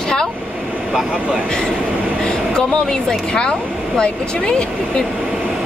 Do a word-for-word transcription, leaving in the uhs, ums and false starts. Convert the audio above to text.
How? Baja Blast. Como means like how? Like, what you mean?